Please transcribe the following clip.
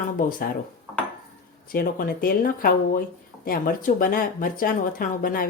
બહુ સારું. જે લોકોને તેલ ન ખાવું હોય ત્યાં મરચાંનું અથાણું બનાવી.